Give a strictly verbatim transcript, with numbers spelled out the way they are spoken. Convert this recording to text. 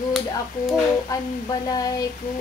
Gud ako an balay ko.